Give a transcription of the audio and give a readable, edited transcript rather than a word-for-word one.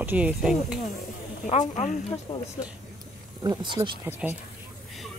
What do you think? No, I'm impressed by the slush. Slush puppy.